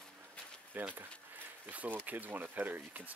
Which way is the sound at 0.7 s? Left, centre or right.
Right.